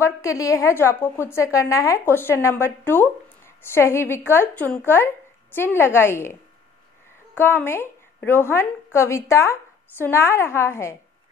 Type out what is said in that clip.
Work के लिए है जो आपको खुद से करना है। क्वेश्चन नंबर 2, सही विकल्प चुनकर चिन्ह लगाइए। क में रोहन कविता सुना रहा है।